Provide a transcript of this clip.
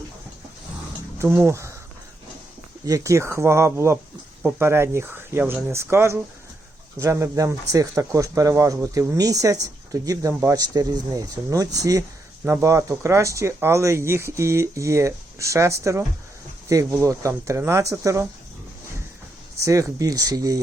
Тому яких вага була попередніх, я вже не скажу. Вже ми будемо цих також переважувати в місяць, тоді будемо бачити різницю. Ну, ці набагато кращі, але їх і є шестеро. Тих було там 13. Цих більше є.